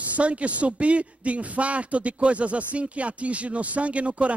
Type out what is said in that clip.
Sangue subir, de infarto, de coisas assim que atingem no sangue e no coração.